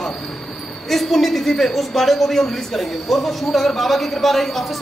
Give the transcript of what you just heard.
इस पुण्यतिथि पे उस बाड़े को भी हम रिलीज करेंगे और वो शूट अगर बाबा की कृपा रही ऑफिस।